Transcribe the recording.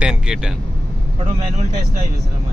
K10। But वो manual test drive है sir हमारी।